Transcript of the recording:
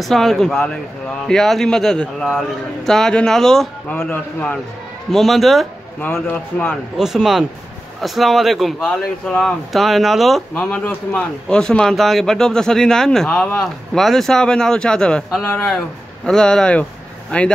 السلام عليڪم. وعليڪم السلام. يا علي مدد. الله علي مدد. توهان جو نالو؟ محمد عثمان. محمد؟ محمد عثمان. عثمان. السلام عليڪم. وعليڪم السلام. توهان جو نالو؟ محمد عثمان. عثمان. توهان کي بڊو به ته سڏيندا آهن نه؟ ها واهه. والد صاحب جو نالو ڇا اٿو؟ الله رايو. الله رايو. ۽